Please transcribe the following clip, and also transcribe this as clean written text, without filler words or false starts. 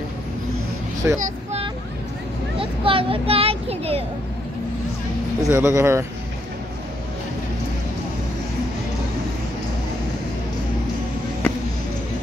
See, That's what I can do. He said, look at her.